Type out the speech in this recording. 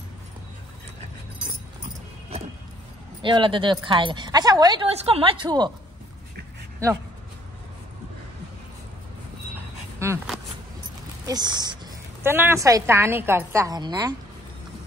ये वाला दे दो, खाएगा। अच्छा वही तो, इसको मत छुओ, लो। इस इतना शैतानी करता है ना।